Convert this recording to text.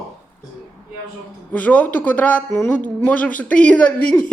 Я в жовту. В жовту квадратну. Ну, може, вже ти її на війні.